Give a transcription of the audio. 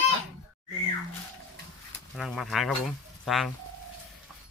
กำลังมาหาครับผมสร้าง